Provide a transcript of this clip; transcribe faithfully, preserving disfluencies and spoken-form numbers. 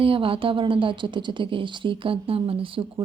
ವಾತಾವರಣದ ಜೊತೆ ಜೊತೆಗೆ ಶ್ರೀಕಾಂತ್ನ ಮನಸ್ಸು ಕೂಡ.